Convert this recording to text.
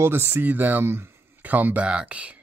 Cool to see them come back.